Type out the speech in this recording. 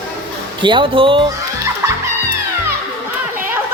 เขียวถูก